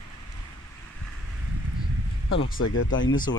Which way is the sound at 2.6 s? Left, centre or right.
Left.